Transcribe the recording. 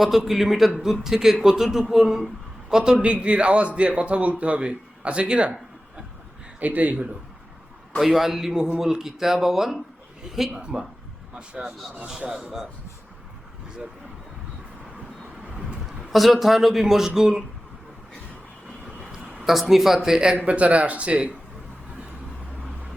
কত কিলোমিটার দূর থেকে কতটুকুন কত ডিগ্রির আওয়াজ দিয়ে কথা বলতে হবে, আছে কি না? এটাই হলো ওয়ায়ুআল্লিমুহুমুল কিতাবা ওয়াল হিকমা। হযরত থানবী মশগুল তাসনিফাতে এক বেচারা আসছে।